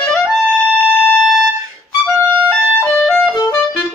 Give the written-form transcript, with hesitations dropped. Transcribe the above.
(no speech)